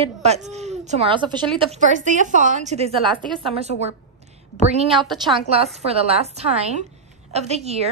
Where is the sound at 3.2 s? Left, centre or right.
Centre.